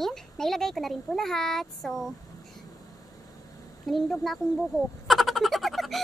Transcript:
Nailagay ko na rin po lahat. So, nanindog na akong buhok.